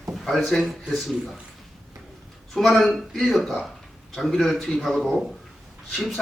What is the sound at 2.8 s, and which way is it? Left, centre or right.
A man's voice, centre.